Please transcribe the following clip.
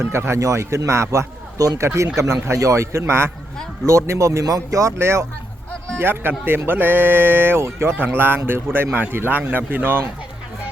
พิ่นก็ทยอยขึ้นมาเพราะต้นกระถินกำลังทยอยขึ้นมา รถนี่บ่มีหมองจอดแล้ว ยัดกันเต็มเบิดแล้ว จอดทางล่างเด้อผู้ใดมาทีหลังนะพี่น้อง